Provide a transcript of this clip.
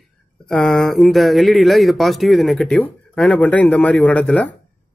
இந்த எல்இடியில் இது பாசிட்டிவ், இது நெகட்டிவ். நான் என்ன பண்ணுறேன், இந்த மாதிரி ஒரு இடத்துல